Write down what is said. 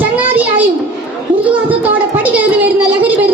ചങ്ങാതിയായും മൃദുഹാസത്തോടെ പടി കയറി വരുന്ന ലഹരി.